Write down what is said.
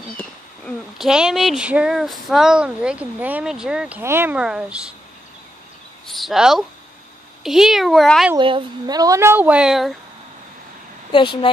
damage your phones. It can damage your cameras. So, here where I live, middle of nowhere, there's some